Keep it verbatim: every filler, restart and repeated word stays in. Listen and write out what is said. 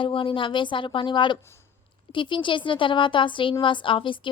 అని నవ్వేశారు పనివాడు. టిఫిన్ చేసిన తర్వాత శ్రీనివాస్ ఆఫీస్కి.